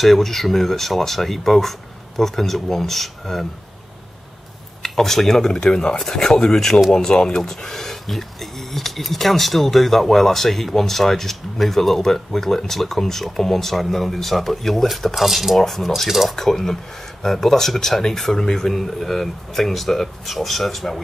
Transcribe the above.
Here we'll just remove it, so let's say heat both pins at once. Obviously you're not going to be doing that if they've got the original ones on. You can still do that where, like say, heat one side, just move it a little bit, wiggle it until it comes up on one side and then on the other side, but you'll lift the pads more often than not, so you're better off cutting them. But that's a good technique for removing things that are sort of surface mount.